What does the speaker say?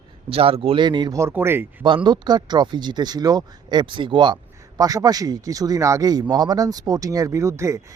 যার গোলে নির্ভর করেই বান্দোদকার ট্রফি জিতেছিল এফসি গোয়া। পাশাপাশি কিছুদিন আগেই মোহামেডান স্পোর্টিংয়ের বিরুদ্ধে